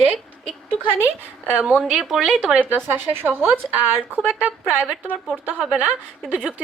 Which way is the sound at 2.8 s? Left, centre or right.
Right.